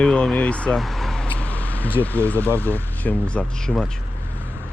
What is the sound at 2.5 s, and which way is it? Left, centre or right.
Speech, left.